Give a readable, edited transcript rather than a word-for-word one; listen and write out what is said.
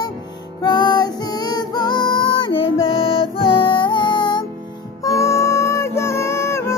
Christ is born in Bethlehem. Hark the